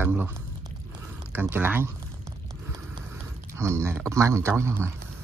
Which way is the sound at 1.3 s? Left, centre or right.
Centre.